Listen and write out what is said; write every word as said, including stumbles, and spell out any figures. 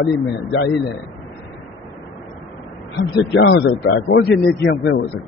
आलिम है, जाहिल है, हमसे क्या हो सकता है, कौन सी नेकी हमसे हो सकती।